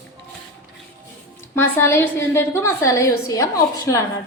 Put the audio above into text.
Masala use ചെയ്യേണ്ടവർക്ക് masala use ചെയ്യാം, ഓപ്ഷണലാണ്.